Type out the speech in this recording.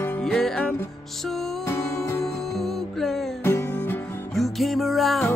Yeah, I'm so glad you came around.